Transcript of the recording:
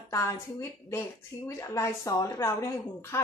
ต่างๆชีวิตเด็กชีวิตอะไรสอนเราได้หุงข้าว